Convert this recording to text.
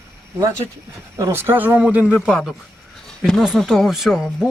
Значить, розкажу вам один випадок відносно того всього. Був